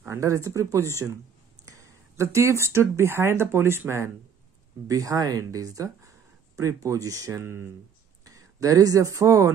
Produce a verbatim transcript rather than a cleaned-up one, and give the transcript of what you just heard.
Under is the preposition. The thief stood behind the policeman. Behind is the preposition. There is a phone.